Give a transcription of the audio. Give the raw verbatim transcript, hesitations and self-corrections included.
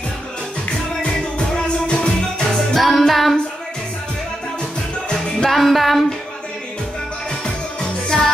Bam bam. Bam bam.